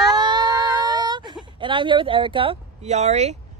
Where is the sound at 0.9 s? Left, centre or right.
Centre.